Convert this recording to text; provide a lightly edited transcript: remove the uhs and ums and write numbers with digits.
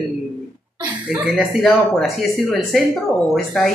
El que le has tirado, por así decirlo, el centro, o está ahí?